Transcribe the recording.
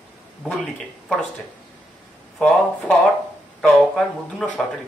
ভুল লিখে ফটোস্টেট, ফ ফ টকার মূর্ধন্য ষ।